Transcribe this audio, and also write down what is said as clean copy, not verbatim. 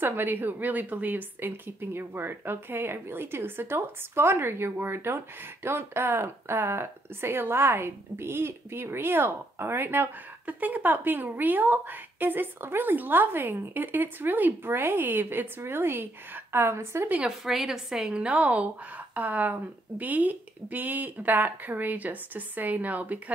Somebody who really believes in keeping your word, okay? I really do. So don't squander your word. Don't say a lie. Be real, all right? Now, the thing about being real is it's really loving. It's really brave. It's really, instead of being afraid of saying no, be that courageous to say no,